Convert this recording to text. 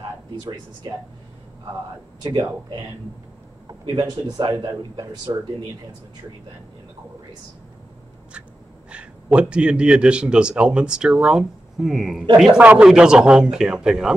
That these races get to go. And we eventually decided that it would be better served in the enhancement tree than in the core race. What D&D edition does Elminster run? He probably does a home campaign. I'm